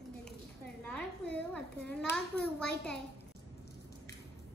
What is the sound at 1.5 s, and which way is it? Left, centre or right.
A child's voice, centre.